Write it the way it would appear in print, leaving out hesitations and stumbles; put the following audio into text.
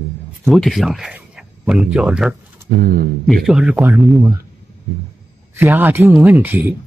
我得想开一点，不能较真儿。你较真儿管什么用啊？家庭问题。